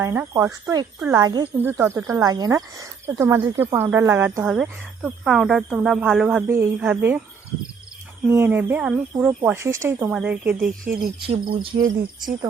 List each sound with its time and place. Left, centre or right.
0.0 s speech: centre
8.3 s speech: centre
10.8 s speech: right